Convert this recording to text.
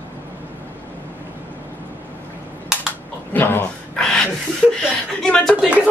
ああ。今ちょっといけそう。